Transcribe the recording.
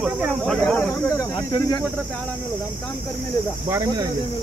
3 कोटी रुपया आडा मेलो, हम काम कर मेले जा। 12 महिने।